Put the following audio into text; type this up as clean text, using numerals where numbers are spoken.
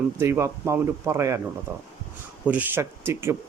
ദൈവാത്മാവിന് പറയാനുള്ളത്. ഒരു ശക്തിക്കും.